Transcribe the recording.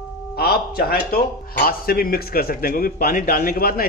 आप चाहें तो हाथ से भी मिक्स कर सकते हैं, क्योंकि पानी डालने के बाद ना।